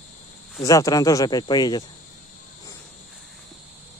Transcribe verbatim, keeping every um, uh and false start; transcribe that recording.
Завтра она тоже опять поедет.